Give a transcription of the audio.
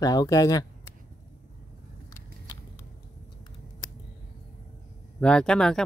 Là ok nha. Rồi cảm ơn các.